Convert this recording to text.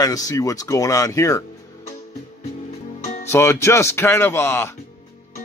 Kind of see what's going on here. So just kind of a